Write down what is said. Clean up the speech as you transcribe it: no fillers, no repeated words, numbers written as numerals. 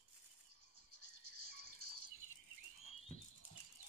(no speech)